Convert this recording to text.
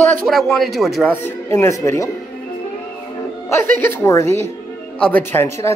That's what I wanted to address in this video. I think it's worthy of attention. I